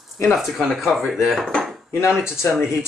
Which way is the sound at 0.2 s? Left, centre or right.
Centre.